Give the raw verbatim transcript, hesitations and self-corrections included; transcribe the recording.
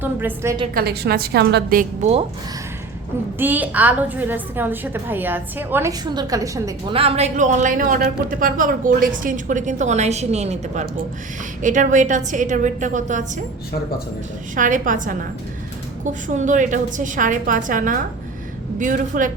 নতুন ব্রেসলেটের কালেকশন আজকে আমরা দেখব। দি আলো জুয়েলার্স থেকে আমাদের সাথে ভাইয়া আছে। অনেক সুন্দর কালেকশন দেখবো না আমরা? এগুলো অনলাইনে অর্ডার করতে পারবো, আবার গোল্ড এক্সচেঞ্জ করে কিন্তু অনায়াসে নিয়ে নিতে পারবো। এটার ওয়েট আছে, এটার ওয়েটটা কত আছে? সাড়ে পাঁচ আনা এটা। সাড়ে পাঁচ আনা। খুব সুন্দর। এটা হচ্ছে সাড়ে পাঁচ আনা, বিউটিফুল।